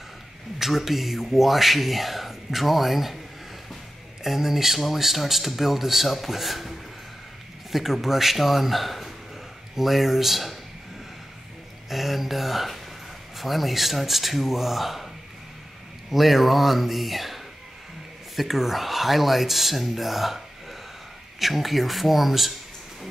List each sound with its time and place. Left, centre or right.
0.6 s speech: centre
4.2 s speech: centre
7.7 s speech: centre
11.9 s speech: centre
16.1 s speech: centre